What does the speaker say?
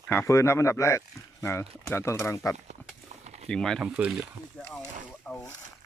หาฟืนครับอันดับแรกนะอาจารย์ต้นกำลังตัด กิ่งไม้ทำฟืนอยู่ จะเอา